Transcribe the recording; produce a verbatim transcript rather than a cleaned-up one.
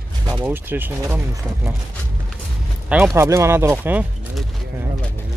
Лобовой ш трещина дора, минус мекунам. Ягон проблема надора охи?